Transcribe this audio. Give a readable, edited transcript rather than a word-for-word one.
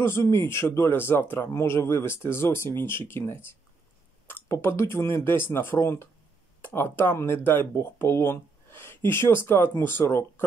Розуміють, що доля завтра може вивести зовсім в інший кінець. Попадуть вони десь на фронт, а там, не дай Бог, полон. І що скажуть мусорок?